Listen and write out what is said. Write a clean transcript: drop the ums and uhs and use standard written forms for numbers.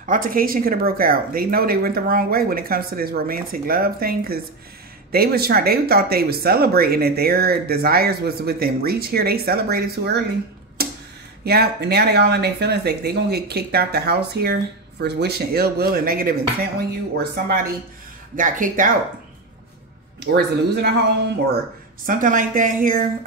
Altercation could have broke out. They know they went the wrong way when it comes to this romantic love thing, because they thought they was celebrating that their desires was within reach here. They celebrated too early. Yeah, and now they all in their feelings. They gonna get kicked out the house here for wishing ill will and negative intent on you, or somebody got kicked out, or is losing a home or something like that here.